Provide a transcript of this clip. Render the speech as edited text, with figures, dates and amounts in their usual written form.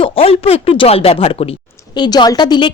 অল্প একটু জল ব্যবহার করি। এই জলটা দিলে।